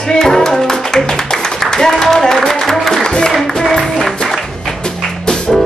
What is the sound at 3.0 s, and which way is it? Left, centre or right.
Music, left.